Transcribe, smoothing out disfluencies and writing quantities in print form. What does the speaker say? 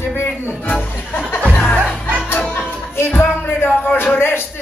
Byen. Nei. I gamle dager så reiste.